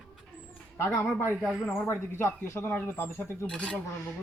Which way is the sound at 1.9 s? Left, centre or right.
Left.